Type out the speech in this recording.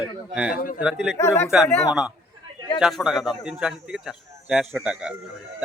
হ্যাঁ। এটা তিলেকপুরে ভুটান রোমানা, 400 টাকা দাম, 380 থেকে 400। 400 টাকা।